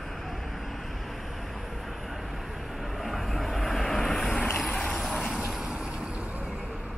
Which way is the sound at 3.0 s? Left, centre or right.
Centre.